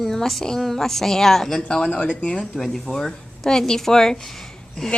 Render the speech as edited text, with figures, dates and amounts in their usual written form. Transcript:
Masayang masaya. Ilan taon na ulit ngayon? 24? 24.